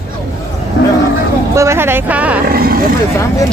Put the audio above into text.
เปิดไปเท่าไหร่ค่ะ ผมไป30,000